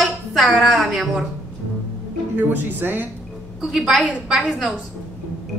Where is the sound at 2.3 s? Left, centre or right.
Right.